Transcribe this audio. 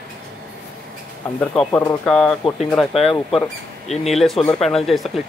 अंदर कॉपर का कोटिंग रहता है और ऊपर ये नीले सोलर पैनल जैसा।